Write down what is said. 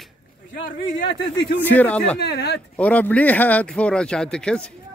جار فيديو الزيتون. سير الله. وراه مليحة هاد ال forage عندك.